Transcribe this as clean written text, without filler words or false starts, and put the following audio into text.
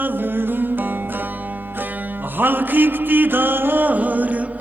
Halk iktidarı.